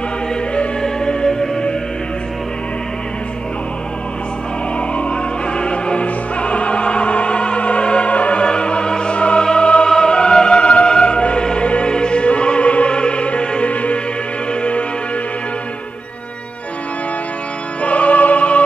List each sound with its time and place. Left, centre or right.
0.8 s music: centre
4.7 s music: left
17.8 s music: left